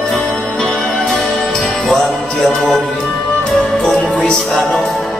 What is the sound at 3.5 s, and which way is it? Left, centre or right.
Music, left.